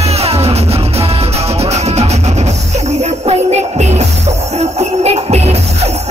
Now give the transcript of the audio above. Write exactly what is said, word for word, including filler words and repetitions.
Camera పైనట్టి కిందట్టి.